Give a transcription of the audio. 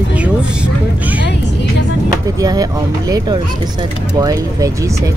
Juice कुछ पे दिया है, ऑमलेट और उसके साथ बॉइल्ड वेजीज है।